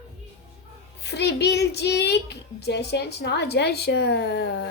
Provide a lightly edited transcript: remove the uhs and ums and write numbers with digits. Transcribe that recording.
Free buildzik 10 na 10.